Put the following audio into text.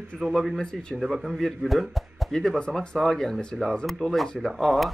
300 olabilmesi için de bakın virgülün 7 basamak sağa gelmesi lazım. Dolayısıyla A.